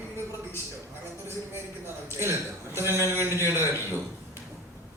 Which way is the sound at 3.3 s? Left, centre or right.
Right.